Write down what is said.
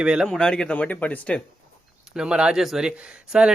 வேலை முன்னாடி கிட்ட மட்டும் படிச்சுட்டு நம்ம ராஜேஸ்வரி.